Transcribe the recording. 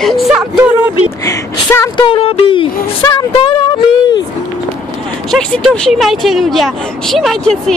Sám to robí, sám to robí, sám to robí. Však si to všímajte, ľudia, všímajte si.